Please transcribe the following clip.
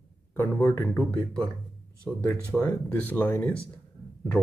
convert into vapor. So that's why this line is drawn.